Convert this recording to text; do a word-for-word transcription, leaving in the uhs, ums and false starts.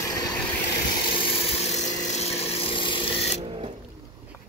(no speech)